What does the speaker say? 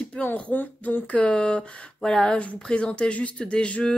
Peu en rond, donc voilà, je vous présentais juste des jeux.